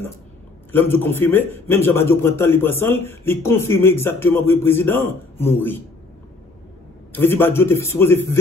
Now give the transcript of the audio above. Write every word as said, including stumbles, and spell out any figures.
L'homme dit confirmer, même Jean Badio prend temps, il prend sang, il confirme exactement pour le président mourir. Ça veut dire Badio te supposé.